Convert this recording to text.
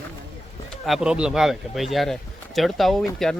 આ પ્રોબ્લેમ આવે કે ભાઈ જ્યારે ચડતા હોય ને ત્યારે.